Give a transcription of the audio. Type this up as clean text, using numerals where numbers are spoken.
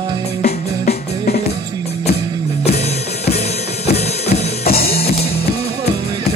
Diante de ti. Eles se curvam em